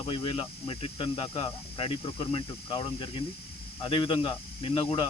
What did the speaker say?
50,000 metric ton దాకా paddy procurement కావడం జరిగింది. అదేవిధంగా నిన్న కూడా.